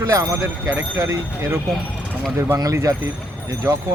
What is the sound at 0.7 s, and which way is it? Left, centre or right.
Speech, right.